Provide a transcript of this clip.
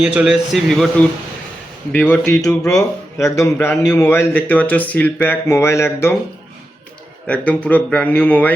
নিয়ে চলে এসেছি ভিভো T2 Pro, একদম brand new mobile. দেখতে পাচ্ছ, seal pack mobile, একদম একদম পুরো brand new mobile.